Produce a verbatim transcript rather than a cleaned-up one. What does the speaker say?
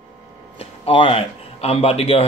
All right, I'm about to go.